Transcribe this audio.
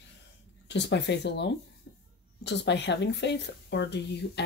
Just by faith alone? Just by having faith? Or do you